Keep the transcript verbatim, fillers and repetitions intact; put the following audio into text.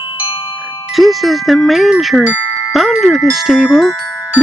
This is the manger under the stable.